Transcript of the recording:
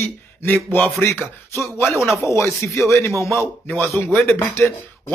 Ni Waafrika. So wale unafaa uwasifie wewe ni Maumau ni wazungu. Uende Britain.